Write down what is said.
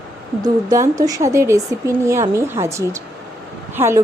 দুর্দান্ত স্বাদের রেসিপি নিয়ে আমি হাজির। হ্যালো।